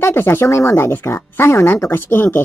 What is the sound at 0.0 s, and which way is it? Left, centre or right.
Speech, left.